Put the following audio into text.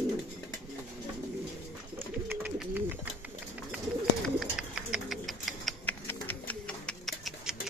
(no speech)